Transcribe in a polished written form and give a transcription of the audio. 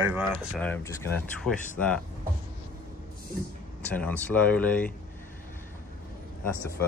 Over, so I'm just going to twist that, turn it on slowly. That's the first.